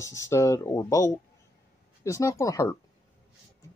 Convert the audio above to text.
Stud or bolt is not going to hurt.